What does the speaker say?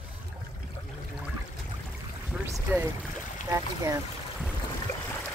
And first day back again.